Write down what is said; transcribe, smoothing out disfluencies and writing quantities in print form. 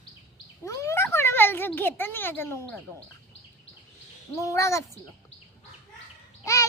নোংরা করে ফেলছে, ঘেটে নিয়েছে, নোংরা নোংরা নোংরা গাছ ছিল। এই।